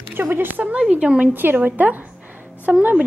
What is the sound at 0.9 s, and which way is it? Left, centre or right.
Speech, right.